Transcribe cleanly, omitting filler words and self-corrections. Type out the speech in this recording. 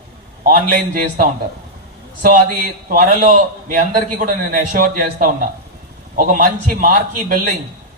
Online చేస్తూ ఉంటారు. So అది త్వరలో మీ అందరికీ కూడా నేను అష్యూర్ చేస్తూ ఉన్నా, ఒక మంచి మార్కీ బిల్డింగ్.